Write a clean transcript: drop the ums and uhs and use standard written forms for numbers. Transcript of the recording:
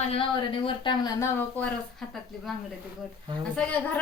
माझ्या नवऱ्याने वर टांगला नवा पोराच हातातली बांगड्या ती गोट आणि सगळ्या घरात.